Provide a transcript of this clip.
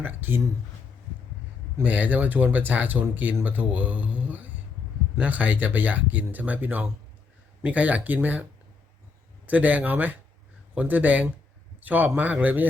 กิน แหมจะมาชวนประชาชนกินมาโถเอ้ย นะใครจะไปอยากกินใช่ไหมพี่น้อง มีใครอยากกินไหมฮะ เสื้อแดงเอาไหม คนเสื้อแดง ชอบมากเลยไม่ใช่